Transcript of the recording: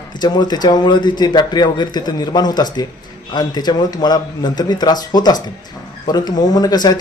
त्याच्यामुळे तिथे बॅक्टेरिया वगैरे तिथं निर्माण होत असते आणि त्याच्यामुळे तुम्हाला नंतर बी त्रास होत असते. परंतु मऊ मणं कसं आहे.